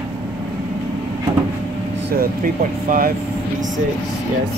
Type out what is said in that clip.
So 3.5 V6, yes.